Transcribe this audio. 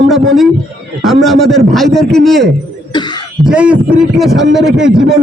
আমরা বলি, আমরা আমাদের ভাইদেরকে নিয়ে যেই স্পিরিটকে সামনে রেখে জীবন।